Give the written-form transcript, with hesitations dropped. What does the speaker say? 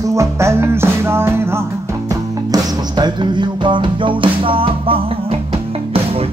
Täysin aina. Joskus täytyy hiukan joustaa vaan. Et voi.